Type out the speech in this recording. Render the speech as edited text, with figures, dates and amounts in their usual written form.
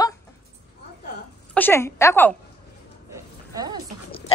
Ah, tá. Oxê, é a qual? É essa.